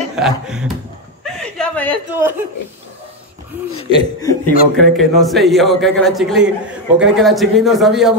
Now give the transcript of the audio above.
Ya me estuvo. Y vos crees que no sé, y vos crees que la Chiclín, vos crees que la Chiclín no sabía.